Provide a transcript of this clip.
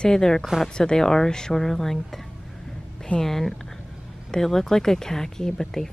Say they're cropped, so they are a shorter length pant. They look like a khaki, but they